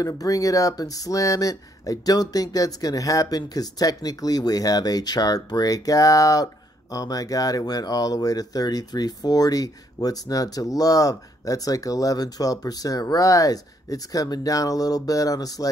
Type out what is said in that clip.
Going to bring it up and slam it. I don't think that's going to happen because technically we have a chart breakout. Oh my God, it went all the way to 33.40. What's not to love? That's like 11, 12% rise. It's coming down a little bit on a slight.